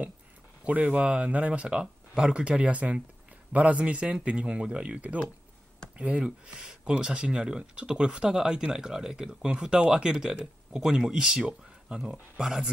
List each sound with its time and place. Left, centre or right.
0.7 s speech: right
1.7 s speech: centre